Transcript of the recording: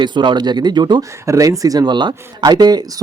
చేస్తూ రావడం జరిగింది due to rain season వల్ల. అయితే.